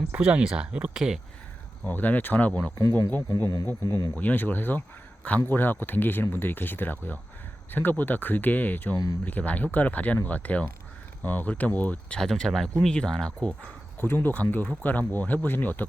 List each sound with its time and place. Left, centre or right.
0.1 s speech: right
1.9 s speech: left
3.2 s speech: left
4.2 s speech: left
12.2 s speech: centre
13.6 s speech: left